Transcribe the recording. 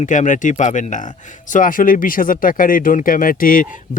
ক্যামেরাটি পাবেন না। সো আসলে 20,000 টাকার এই ড্রোন ক্যামেরাটির।